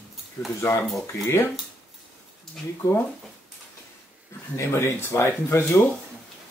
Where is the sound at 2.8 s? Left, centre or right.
Left.